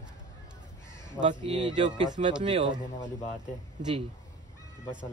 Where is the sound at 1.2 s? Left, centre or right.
Right.